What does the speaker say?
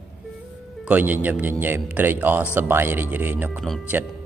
ក៏ញញឹមញញែមត្រេកអរសប្បាយរីករាយនៅក្នុងចិត្ត។